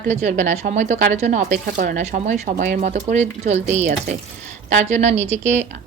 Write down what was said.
চলবে না। সময় তো কারোর জন্য অপেক্ষা করে না, সময় সময়ের মতো করে চলতেই আছে। তার জন্য নিজেকে।